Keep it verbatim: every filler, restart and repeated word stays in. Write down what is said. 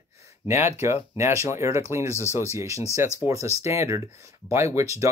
NADCA, National Air Duct Cleaners Association, sets forth a standard by which duct